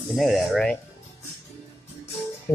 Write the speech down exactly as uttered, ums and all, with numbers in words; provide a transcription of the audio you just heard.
You know that, right?